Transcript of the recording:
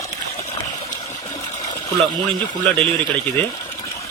ஃபுல்லாக 3 இன்ச்சு ஃபுல்லாக டெலிவரி கிடைக்குது.